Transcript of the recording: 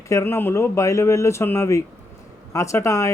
కిరణములు బయలువెళ్ళుచున్నవి. అచట.